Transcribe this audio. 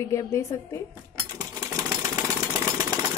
Gap दे सकते हैं।